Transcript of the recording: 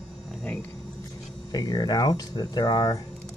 I think, figured out that there are